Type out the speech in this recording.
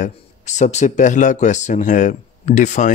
सबसे पहला क्वेश्चन है, डिफाइन।